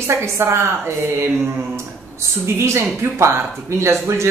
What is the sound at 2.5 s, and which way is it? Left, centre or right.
Speech, right.